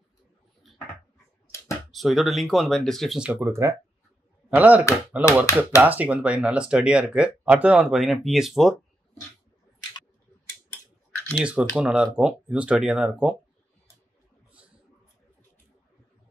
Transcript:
So இதோட லிங்க்கும் வந்து பார்த்தீங்கன்னா டிஸ்கிரிப்ஷன்ஸில் கொடுக்குறேன். நல்லா இருக்கும், நல்லா ஒர்க்கு. பிளாஸ்டிக் வந்து பார்த்தீங்கன்னா நல்லா ஸ்டடியாக இருக்குது. அடுத்தது வந்து பார்த்தீங்கன்னா PS4. PS4க்கும் நல்லாயிருக்கும், இதுவும் ஸ்டடியாக தான் இருக்கும்.